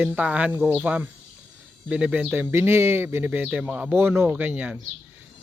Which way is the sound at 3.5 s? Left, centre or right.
Centre.